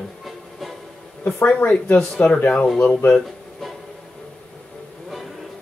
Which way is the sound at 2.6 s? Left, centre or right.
Centre.